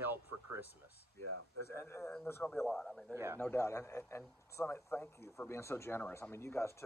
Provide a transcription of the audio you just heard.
Help for Christmas. Yeah, and there's going to be a lot. I mean, no doubt. And Summit, thank you for being so generous. I mean, you guys took